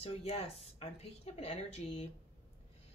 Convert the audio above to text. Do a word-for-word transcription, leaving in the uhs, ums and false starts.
So yes, I'm picking up an energy.